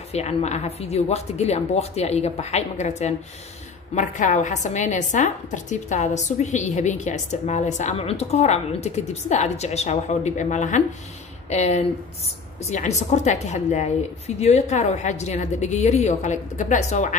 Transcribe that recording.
Fiican ma aha. Video waqti geli amba waqtiga iga baxay, ma garateen? Marka waxaa sameynaysaa tartiibtaada, subaxii iyo habeenkii aa isticmaalaysaa, ama cunto ka hor ama cunto kadib, sida aad jeceshaa, wax oo dhib ma lahan. Yani sokortaa ka hadlaayay. Fideoyo qaar waxaa jireen hadda dhegayarihii oo kale gabdhaha isoo wacaan.